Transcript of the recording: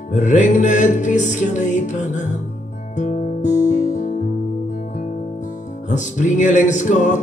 Med regnet piskande i pannan. Han springer längs gatan.